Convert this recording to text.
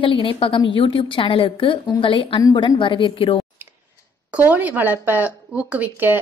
இணைப்பகம் YouTube சேனலிற்கு உங்களை அன்புடன் வரவேற்கிறோம். கோழி வளர்ப்ப ஊக்குவிக்க.